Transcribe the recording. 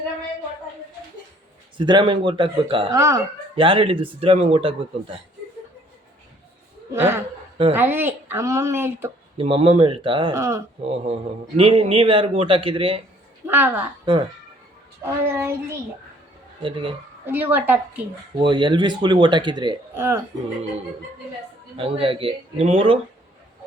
Siddaramaiah vote ಹಾಕ್ಬೇಕಾ? ಹ್ಞೂ. ಯಾರು ಹೇಳಿದ್ದು ಸಿದ್ದರಾಮಯ್ಯ ಓಟ್ ಹಾಕ್ಬೇಕು ಅಂತ? ಅಲ್ಲಿ ಅಮ್ಮಮ್ಮ ಹೇಳ್ತು. ನಿಮ್ಮ ಅಮ್ಮಮ್ಮ ಹೇಳ್ತಾ? ಹ್ಞೂ. ಹ್ಞೂ ಹ್ಞೂ ಹ್ಞೂ. ನೀವು ಯಾರಿಗೂ ಓಟ್ ಹಾಕಿದ್ರಿ? ಮಾವ. ಹಾಂ. ಇಲ್ಲಿಗೆ. ಎಲ್ಲಿಗೆ? ಇಲ್ಲಿಗೆ ಓಟ್ ಹಾಕ್ತೀನಿ. ಓ, LV ಸ್ಕೂಲಿಗೆ ಓಟ್ ಹಾಕಿದ್ರಿ? ಹ್ಞೂ. ಹ್ಞೂ, ಹಂಗಾಗಿ ನಿಮ್ಮೂರು?